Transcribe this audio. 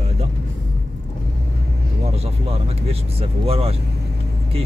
هذا دوار جاف الله راه ما كبيرش بزاف، هو راه.